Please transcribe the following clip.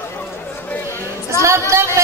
Златна.